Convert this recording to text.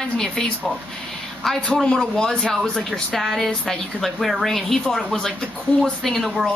Me of Facebook. I told him what it was, how it was like your status, that you could like wear a ring, and he thought it was like the coolest thing in the world.